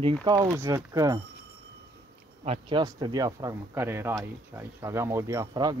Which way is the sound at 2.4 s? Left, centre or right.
Right.